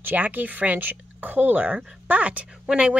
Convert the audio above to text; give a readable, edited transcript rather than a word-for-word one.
Jackie French Kohler, but when I went